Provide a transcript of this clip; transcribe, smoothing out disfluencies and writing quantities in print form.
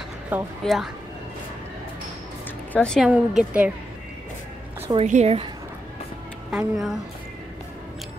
So yeah. So I'll see when we get there. So we're here. And.